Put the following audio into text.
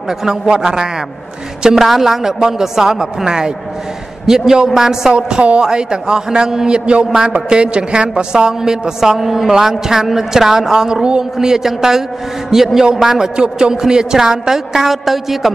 នៅក្នុងវត្តអារាម ចម្រើនឡើងនៅបុណ្យកុសលមួយផ្នែក។ ញាតិញោមបានសូត្រធម៌អីទាំងអស់ហ្នឹង ញាតិញោមបានប្រគេនចង្ហាន់ប្រសង់ មានប្រសង់ឡើងឆាន់ច្រើនអង្គរួមគ្នាអញ្ចឹងទៅ ញាតិញោមបានមកជួបជុំគ្នាច្រើនទៅ កើតទៅជា